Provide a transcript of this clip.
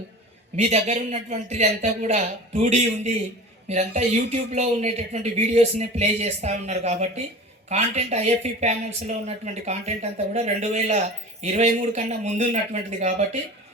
మీ దగ్గర ఉన్నటువంటి అంతా కూడా 2D ఉంది. మీరంతా యూట్యూబ్లో ఉండేటటువంటి వీడియోస్ని ప్లే చేస్తూ ఉన్నారు కాబట్టి కాంటెంట్ ఐఎఫ్ఈ ప్యానల్స్లో ఉన్నటువంటి కాంటెంట్ అంతా కూడా 2023 కన్నా ముందున్నటువంటిది కాబట్టి.